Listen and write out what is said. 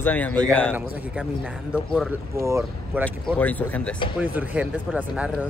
A mi amiga. Oigan, andamos aquí caminando por aquí, por Insurgentes. Por Insurgentes, por la zona rosa.